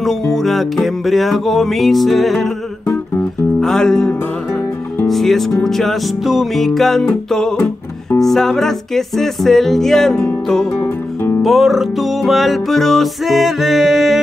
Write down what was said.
Ternura que embriagó mi ser. Alma, si escuchas tú mi canto, sabrás que ese es el llanto por tu mal proceder.